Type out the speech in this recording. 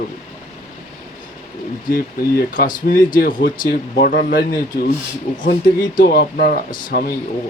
যে কাশ্মীরে যে হচ্ছে বর্ডার লাইনে হচ্ছে, ওখান থেকেই তো আপনার স্বামী।